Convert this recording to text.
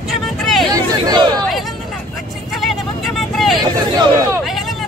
ముఖ్యమంత్రి, మహిళలను రక్షించలేని ముఖ్యమంత్రి, మహిళలను.